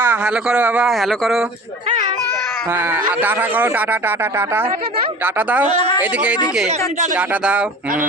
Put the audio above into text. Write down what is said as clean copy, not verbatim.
Hello করো বাবা, hello করো। হ্যাঁ, টাটা করো, tata tata tata tata দাও, এদিকে এদিকে টাটা দাও।